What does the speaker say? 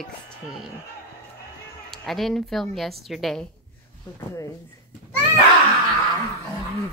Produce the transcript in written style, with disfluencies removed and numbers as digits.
16. I didn't film yesterday because.